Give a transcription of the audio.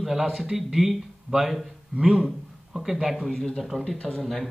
Velocity d by mu, okay, that will give the 20,9.